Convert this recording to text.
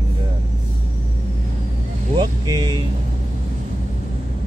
Working.